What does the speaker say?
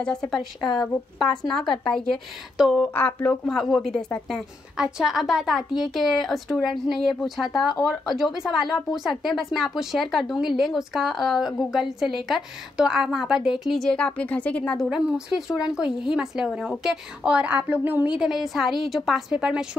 वजह से वो पास ना कर पाइए तो आप लोग वहाँ वो भी दे सकते हैं। अच्छा, अब बात आती है कि स्टूडेंट्स ने ये पूछा था और जो भी सवाल हो आप पूछ सकते हैं, बस मैं आपको शेयर कर दूँगी लिंक उसका गूगल से लेकर, तो आप वहाँ पर देख लीजिएगा आपके घर से कितना दूर है। मोस्टली स्टूडेंट को यही मसले हो रहे हैं। ओके, और आप लोग ने उम्मीद है मेरी सारी जो पास पेपर मैं।